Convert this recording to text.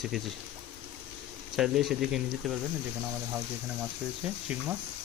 KG. চাইলে এসে দেখে নিয়ে যেতে পারবেন। যেখানে আমাদের হাউসে এখানে মাছ রয়েছে, শিং মাছ।